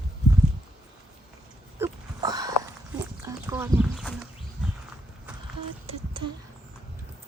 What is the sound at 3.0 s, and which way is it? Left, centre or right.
Horse, centre.